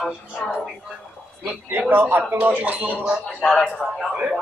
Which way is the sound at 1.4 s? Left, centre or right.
Right.